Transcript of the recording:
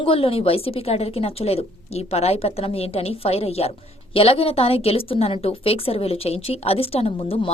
ఒంగోలులోని వైసీపీ క్యాడర్కి నచ్చలేదు. ఈ పరాయి పెత్తనం ఏంటని ఫైర్ అయ్యారు. ఎలాగైనా తానే గెలుస్తున్నానంటూ ఫేక్ సర్వేలు చేయించి అధిష్టానం ముందు.